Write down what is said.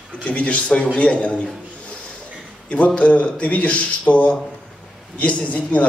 И ты видишь свое влияние на них. И вот ты видишь, что если с детьми